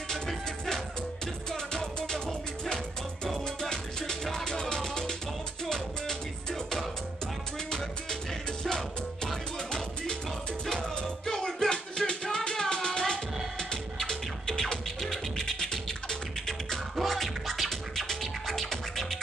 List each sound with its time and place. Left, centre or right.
0.1 s music: centre
8.6 s music: centre
11.0 s music: centre